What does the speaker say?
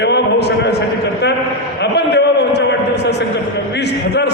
देवाभाऊ सगळ्यांसाठी करतात. आपण देवाभाऊंच्या वाढदिवसात संकल्प 20,000.